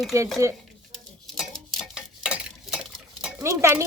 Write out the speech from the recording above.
ஊற்றியாச்சு. நீங்கள் தண்ணி.